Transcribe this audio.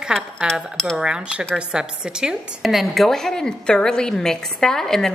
Cup of brown sugar substitute. And then go ahead and thoroughly mix that, and then